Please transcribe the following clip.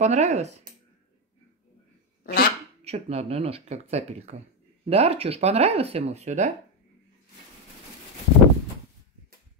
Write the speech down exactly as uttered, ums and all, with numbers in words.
Понравилось? Чё ты на одной ножке, как цапелька? Да, Арчуш, понравилось ему все, да?